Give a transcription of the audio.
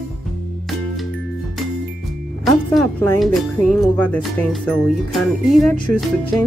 After applying the cream over the stencil, you can either choose to gently